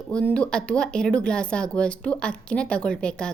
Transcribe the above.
1 ಅಥವಾ 2 ಗ್ಲಾಸ್ ಆಗುವಷ್ಟು ಅಕ್ಕಿನ ತಗೊಳ್ಬೇಕಾಗುತ್ತೆ.